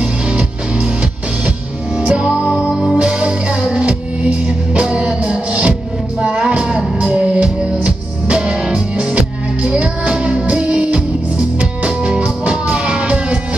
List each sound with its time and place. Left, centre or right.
0.0 s music: right
2.0 s music: right